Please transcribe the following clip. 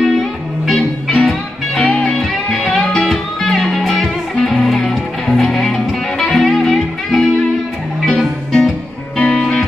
(no speech)